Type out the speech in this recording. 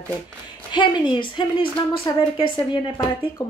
Géminis, Géminis, vamos a ver qué se viene para ti. Como